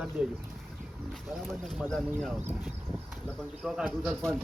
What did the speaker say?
કરી દેજો, બરાબર ને? મજા નહીં આવે. એટલે પણ તો કાઢું સરપંચ.